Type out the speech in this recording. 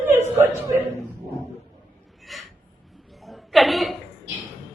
చేసుకోవచ్చు మీరు. కానీ.